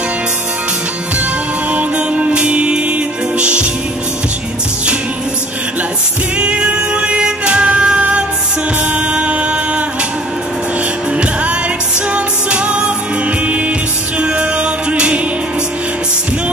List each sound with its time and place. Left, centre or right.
1.7 s music: right
6.3 s music: right
12.1 s music: right
14.2 s music: right